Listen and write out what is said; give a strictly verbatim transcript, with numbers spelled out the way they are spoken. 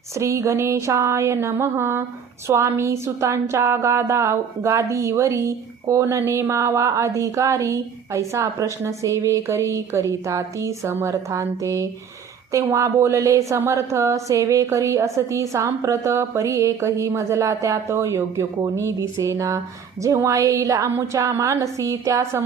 श्री गणेशाय नमः. स्वामी सुतांच्या गादा गादीवरी कोण नेमावा अधिकारी, ऐसा प्रश्न सेवेकरी करिताती समर्थांते. तेव्हा बोलले समर्थ, सेवेकरी असती सांप्रत, परी एकही मजला त्यात योग्य कोणी दिसेना. जेव्हा येईल आमुच्या मानसी त्या.